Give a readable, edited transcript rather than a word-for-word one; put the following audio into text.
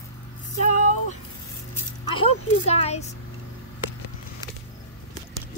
So, I hope you guys.